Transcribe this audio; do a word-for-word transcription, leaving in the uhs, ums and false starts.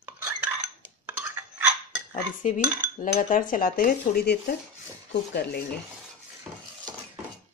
और इसे भी लगातार चलाते हुए थोड़ी देर तक कुक कर लेंगे।